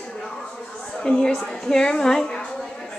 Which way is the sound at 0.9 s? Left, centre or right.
Centre.